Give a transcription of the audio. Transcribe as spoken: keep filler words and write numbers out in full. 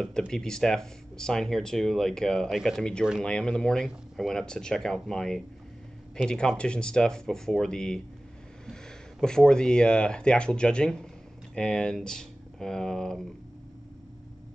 The P P staff sign here too. Like uh, I got to meet Jordan Lamb in the morning. I went up to check out my painting competition stuff before the before the uh, the actual judging, and um,